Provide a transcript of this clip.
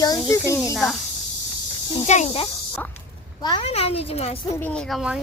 여기 있습니다. 진짜인데? 어? 왕은 아니지만 승빈이가 왕.